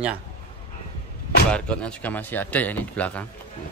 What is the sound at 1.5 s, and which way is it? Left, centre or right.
Speech, centre.